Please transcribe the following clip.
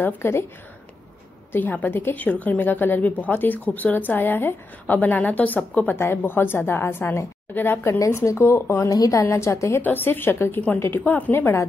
सर्व करें। तो यहाँ पर देखिए शीरखुर्मे का कलर भी बहुत ही खूबसूरत सा आया है और बनाना तो सबको पता है, बहुत ज़्यादा आसान है। अगर आप कंडेंस मिल्क को नहीं डालना चाहते हैं तो सिर्फ शक्कर की क्वांटिटी को आपने बढ़ा।